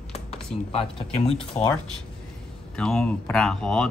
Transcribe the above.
Esse impacto aqui é muito forte, então para roda.